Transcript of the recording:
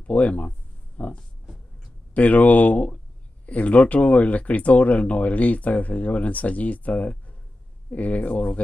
Poema, ¿ah? Pero el otro, el escritor, el novelista, qué sé yo, el ensayista, o lo que